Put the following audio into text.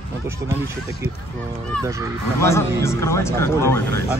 Но то, что наличие таких даже и в команде, и на поле,